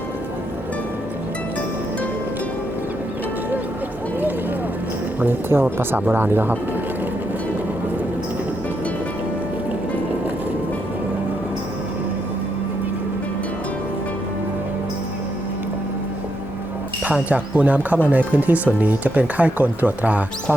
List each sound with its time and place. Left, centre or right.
5.2 s speech: right
17.2 s speech: right